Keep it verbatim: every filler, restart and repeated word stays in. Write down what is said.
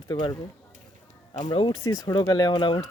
উঠতে পারবে। আমরা উঠছি ছোটকালে, এখন আর।